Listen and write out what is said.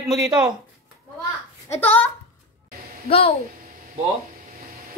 Mo dito. Ito. Go. Bo?